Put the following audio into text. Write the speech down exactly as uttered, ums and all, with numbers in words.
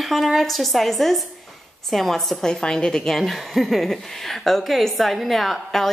On our exercises. Sam wants to play Find It again. Okay, signing out. Allie.